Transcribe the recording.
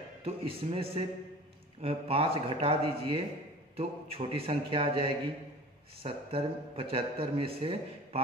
तो इसमें से 5 घटा दीजिए तो छोटी संख्या आ जाएगी। 70 75 में से।